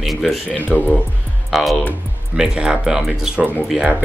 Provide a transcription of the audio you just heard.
English in Togo. I'll make it happen. I'll make this short movie happen.